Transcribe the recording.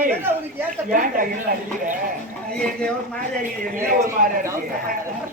உனக்கு ஏத்த ஏன்டா என்ன அடிக்கிற? ஒரு மாதிரி. என்ன ஒரு மாதிரியா இருக்கு?